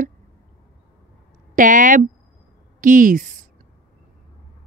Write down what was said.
Tab keys.